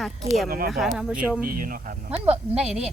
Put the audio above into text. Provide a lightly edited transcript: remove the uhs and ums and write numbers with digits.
เกี่ยมนะคะท่านผู้ชม ดีอยู่เนาะครับเนาะ มันบ่ได้เด้